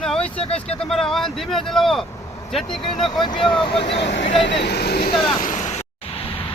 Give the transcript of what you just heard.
અવશ્ય કહીશ કે તમારા વાહન ધીમે ચલાવો, જેથી કરીને કોઈ બી એવા અબોલ જીવ પીડાય નહીં. સીતારામ.